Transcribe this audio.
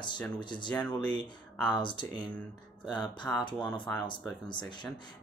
Question which is generally asked in part 1 of IELTS spoken section.